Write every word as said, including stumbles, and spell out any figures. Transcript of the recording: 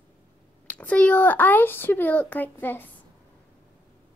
So your eyes should look like this.